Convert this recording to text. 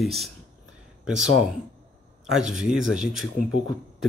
Pessoal, às vezes a gente fica um pouco